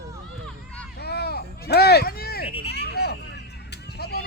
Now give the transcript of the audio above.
자, 헤이! 아니, 자, 4번.